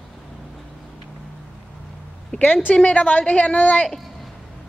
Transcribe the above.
Igen 10 meter volte hernede af.